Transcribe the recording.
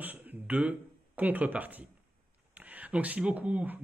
de contrepartie. Donc si beaucoup